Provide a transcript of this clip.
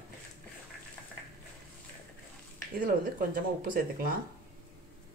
இதில் வந்து கொஞ்சமாக உப்பு சேர்த்துக்கலாம்.